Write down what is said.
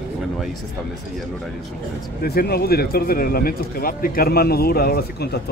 Bueno, ahí se establece ya el horario en su licencia. Decía el nuevo director de reglamentos que va a aplicar mano dura ahora sí contra